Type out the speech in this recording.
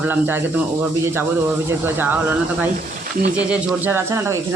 ভাবলাম যে আগে তোমার ওভারব্রিজে যাবো, তো ওভারব্রিজে তো যাওয়া হলো না। তো ভাই নিচে যে ঝোড়ঝাড় আছে না, তো এখানে।